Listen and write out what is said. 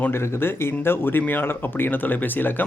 கொண்டிருக்குது. இந்த உரிமையாளர் அப்படின்ற தொலைபேசி இலக்கம்.